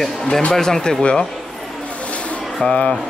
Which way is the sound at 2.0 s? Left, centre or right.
Left.